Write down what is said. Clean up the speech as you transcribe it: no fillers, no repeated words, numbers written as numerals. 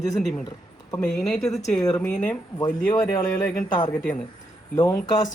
Centimetre. അപ്പോൾ മെയിനായിട്ട് ഇത് ചേർമീനെയും വലിയ വരയാളികളെയൊക്കെ ടാർഗറ്റ് ചെയ്യുന്നത്. Long cast.